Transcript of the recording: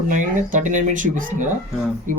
9:39 minutes చూపిస్తుంది కదా. ఈ.